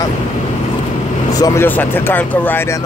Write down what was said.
So I'm just a take a little ride.